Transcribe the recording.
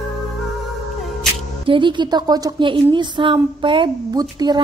Jadi kita kocoknya ini sampai butiran.